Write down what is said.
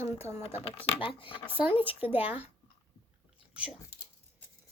Tanıtalım da bakayım ben. Sana ne çıktı Dea? Şu.